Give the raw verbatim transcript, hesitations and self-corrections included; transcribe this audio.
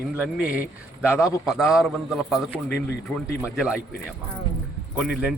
ఇండ్లన్నీ దాదాపు పదహారు వందల పదకొండు ఇండ్లు ఇటువంటి మధ్యలో ఆగిపోయినాయి అమ్మా. కొన్ని.